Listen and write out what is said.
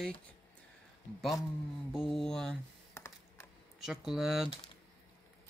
Bamboo, chocolate.